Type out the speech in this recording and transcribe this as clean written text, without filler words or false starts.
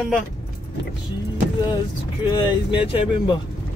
Remember. Jesus Christ, me I try remember.